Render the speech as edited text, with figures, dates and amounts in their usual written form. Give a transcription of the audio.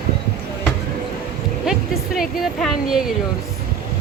Hep de sürekli de Pendik'e geliyoruz.